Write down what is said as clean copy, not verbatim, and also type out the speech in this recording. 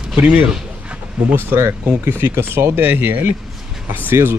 Primeiro, vou mostrar como que fica só o DRL aceso.